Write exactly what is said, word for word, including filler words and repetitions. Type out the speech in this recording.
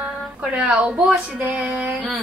これはお帽子です。うん。